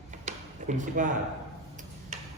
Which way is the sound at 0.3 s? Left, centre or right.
Right.